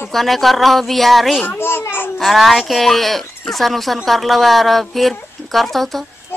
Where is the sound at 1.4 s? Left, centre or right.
Left.